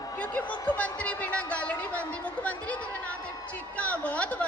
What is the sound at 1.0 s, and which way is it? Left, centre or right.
Speech, centre.